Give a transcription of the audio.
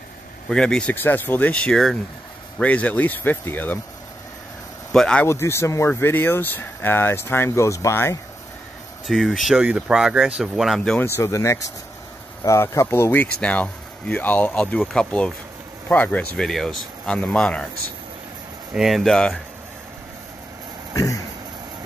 We're going to be successful this year and raise at least 50 of them. But I will do some more videos as time goes by to show you the progress of what I'm doing. So the next couple of weeks now, I'll do a couple of progress videos on the monarchs. And